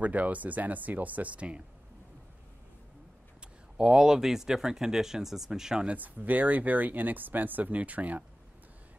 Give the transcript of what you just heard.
Overdose is N-acetylcysteine. All of these different conditions, it's been shown. It's very, very inexpensive nutrient.